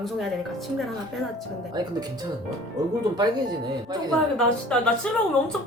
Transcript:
방송해야 되니까 침대를 하나 빼놨지. 근데 아니 근데 괜찮은 거야? 얼굴 좀 빨개지네. 엄청 빨개. 나 진짜 나 술 먹으면 엄청.